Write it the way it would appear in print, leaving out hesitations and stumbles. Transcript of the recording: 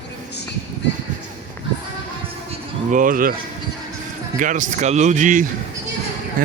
Boże. Garstka ludzi.